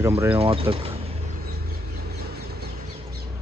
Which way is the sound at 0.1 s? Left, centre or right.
Centre.